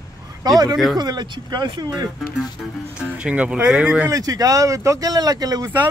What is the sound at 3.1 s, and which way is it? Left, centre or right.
Speech, centre.